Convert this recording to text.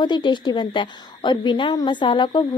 बहुत ही टेस्टी बनता है। और बिना मसाला को।